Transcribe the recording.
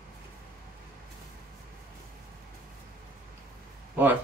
Bye.